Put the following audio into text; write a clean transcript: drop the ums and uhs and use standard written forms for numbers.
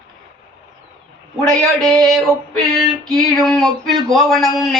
உடையொடு ஒப்பில் கீழும் ஒப்பில் கோவணமும்.